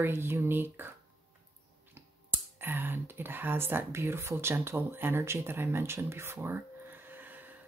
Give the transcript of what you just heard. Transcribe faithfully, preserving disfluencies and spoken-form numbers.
Unique, and it has that beautiful, gentle energy that I mentioned before.